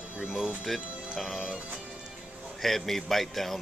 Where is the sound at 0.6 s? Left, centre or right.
Centre.